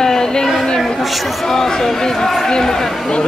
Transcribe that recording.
Längre ner mot, ja, så ner mot.